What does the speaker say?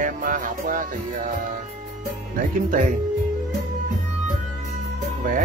Em học thì để kiếm tiền, vẽ.